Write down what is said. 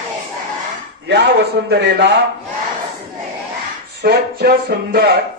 या वसुंधरेला स्वच्छ, सुंदर.